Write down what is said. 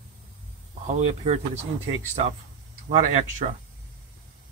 All the way up here to this intake stuff. A lot of extra.